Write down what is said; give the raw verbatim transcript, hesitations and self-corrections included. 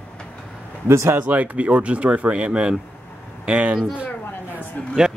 This has like the origin story for Ant-Man, and There's another one in there. Yeah.